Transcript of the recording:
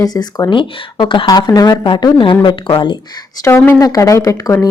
చేసేసుకొని ఒక half an hour పాటు నానబెట్టుకోవాలి. స్టవ్ మీద కడాయి పెట్టుకొని.